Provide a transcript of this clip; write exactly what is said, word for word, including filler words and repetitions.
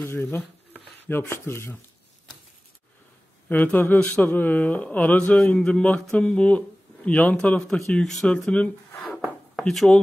Yapıştıracağım. Evet arkadaşlar, araca indim baktım, bu yan taraftaki yükseltinin hiç